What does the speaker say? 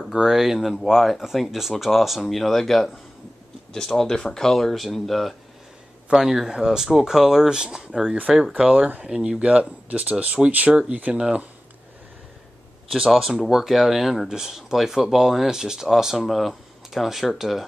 Gray and then white. I think it just looks awesome. You know, they've got just all different colors, and find your school colors or your favorite color, and you've got just a sweet shirt you can just awesome to work out in or just play football in. It's just awesome kind of shirt to